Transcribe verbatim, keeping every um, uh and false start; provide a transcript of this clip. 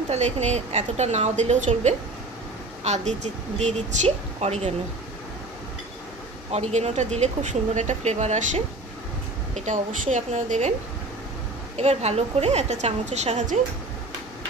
তাহলে এখানে এতটা নাও দিলেও চলবে। আর দিয়ে দিচ্ছি অরিগ্যানো। অরিগ্যানোটা দিলে খুব সুন্দর একটা ফ্লেভার আসে, এটা অবশ্যই আপনারা দেবেন। এবার ভালো করে একটা চামচের সাহায্যে।